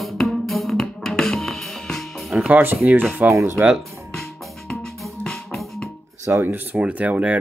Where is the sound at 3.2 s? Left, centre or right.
Right.